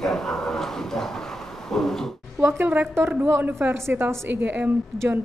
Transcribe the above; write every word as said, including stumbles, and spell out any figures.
Anak-anak kita untuk Wakil Rektor dua Universitas I G M John.